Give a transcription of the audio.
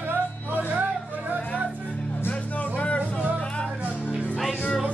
Oh yeah, there's no nerves on that.